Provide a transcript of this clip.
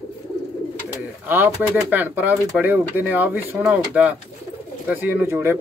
تے آپ ایہدے بھین بھرا وی بڑے اڈدے نیں، آپ وی سوہنا اڈدا۔ تے اسی ایہنوں جوڑے۔